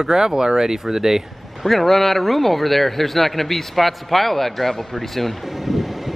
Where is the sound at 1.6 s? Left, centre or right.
Centre.